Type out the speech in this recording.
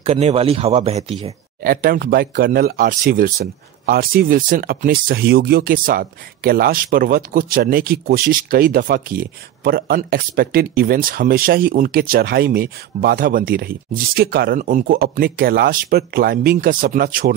करने वाली हवा बहती है। Attempt by Colonel R.C. Wilson. R.C. Wilson अपने सहयोगियों के साथ कैलाश पर्वत को चढ़ने की कोशिश कई दफा किए, पर अनएक्सपेक्टेड इवेंट्स हमेशा ही उनके चढ़ाई में बाधा बनती रही, जिसके कारण उनको अपने कैलाश पर क्लाइंबिंग का सपना छोड़ना।